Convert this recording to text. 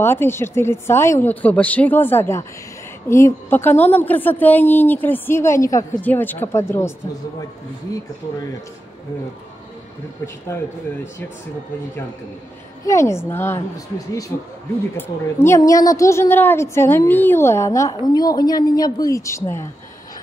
Черты лица, и у нее такие большие глаза, да. И по канонам красоты они некрасивые, они как девочка-подросток. Называть людей, которые предпочитают секс с инопланетянками? Я не знаю. Ну, в смысле, есть вот люди, которые... Не, мне она тоже нравится, она милая, у нее она необычная.